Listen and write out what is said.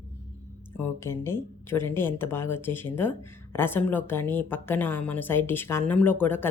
Okay అండి, చూడండి ఎంత బాగా వచ్చేసిందో. రసంలో కానీ పక్కన మన సైడ్ డిష్గా అన్నంలో కూడా.